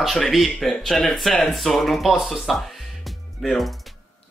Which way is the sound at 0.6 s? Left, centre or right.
Centre.